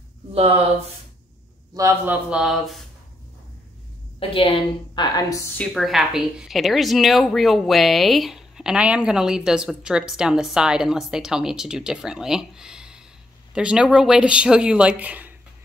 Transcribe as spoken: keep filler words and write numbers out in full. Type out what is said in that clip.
Love, love, love, love. Again, I- I'm super happy. Okay, there is no real way, and I am gonna leave those with drips down the side unless they tell me to do differently. There's no real way to show you like